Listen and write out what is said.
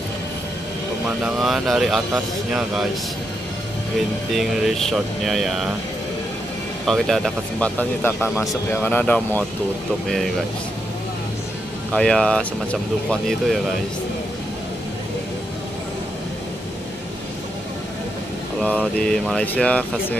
Pemandangan dari atasnya guys, Genting Resortnya ya. Kalau kita ada kesempatan kita akan masuk ya, karena udah mau tutup ya guys. Kayak semacam Dufan gitu ya guys. Kalau di Malaysia khasnya.